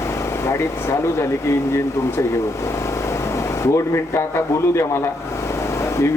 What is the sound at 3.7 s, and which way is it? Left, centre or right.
Speech, left.